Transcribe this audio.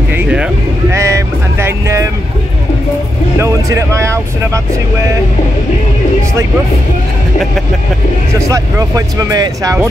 Yeah. And then no one's in at my house and I've had to sleep rough. So slept rough, went to my mate's house. What